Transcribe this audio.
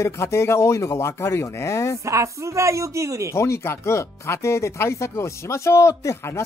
る家庭が多いのがわかるよね。さすが雪国。とにかく家庭で対策をしましょうって話。